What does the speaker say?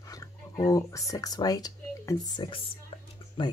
We'll go 6 white and 6 like.